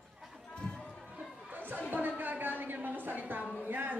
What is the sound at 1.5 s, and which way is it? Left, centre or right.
Chatter, right.